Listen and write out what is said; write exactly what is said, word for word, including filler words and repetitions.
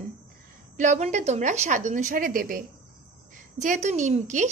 লবণটা তোমরা স্বাদ অনুসারে দেবে। যেহেতু নিমকি।